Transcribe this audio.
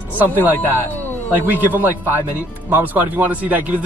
Something like that. Like we give them like 5 mini. Marble Squad, if you want to see that, give